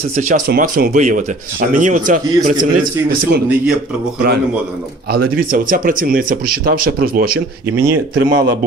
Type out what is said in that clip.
Часу максимум виявити. А мені Ще раз кажу, оця Київський працівниця. Секунду. апеляційний суд не є правоохоронним органом. Але дивіться, оця працівниця, прочитавши про злочин, і мені тримала.